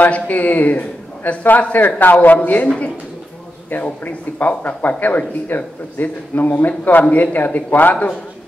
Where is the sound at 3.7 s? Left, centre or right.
Left.